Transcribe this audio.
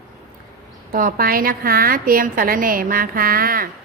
ต่อไปนะคะ เตรียมสาระแหน่มาค่ะ